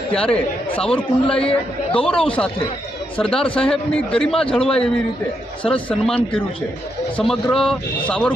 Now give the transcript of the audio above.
ત્યારે સાવરકુંડલાએ ગૌરવ સાથે સરદાર સાહેબની ગરિમા જળવાય એવી રીતે સરસ સન્માન કર્યું છે. સમગ્ર.